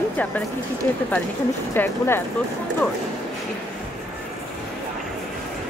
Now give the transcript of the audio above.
যে আপনারা কী কী পেতে পারেন। এখানে ব্যাগগুলো এত সুন্দর।